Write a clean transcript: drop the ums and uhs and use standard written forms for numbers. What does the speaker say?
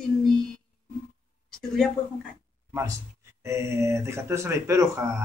στη δουλειά που έχουν κάνει. Μάλιστα. 14 υπέροχα.